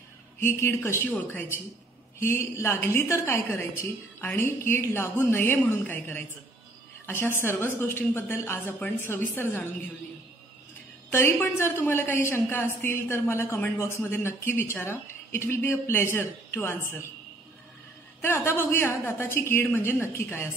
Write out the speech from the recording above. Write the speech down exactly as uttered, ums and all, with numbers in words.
ही कीड कशी ओळखायची, ही लागली तर काय करायची आणि कीड लागू नये म्हणून काय करायचं, अशा सर्वच गोष्टींबद्दल आज आपण सविस्तर जाणून घेऊया. तरी पण जर तुम्हाला काही शंका असतील तर मला कमेंट बॉक्समध्ये नक्की विचारा. It will be a pleasure to answer. तर आता बघूया दाताची कीड म्हणजे नक्की काय असते.